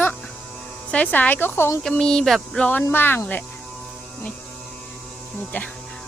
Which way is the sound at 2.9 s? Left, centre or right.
Left.